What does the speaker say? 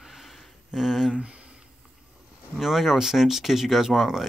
And like I was saying, just in case you guys want